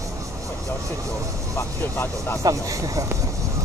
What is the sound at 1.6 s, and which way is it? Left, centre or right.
Speech, left.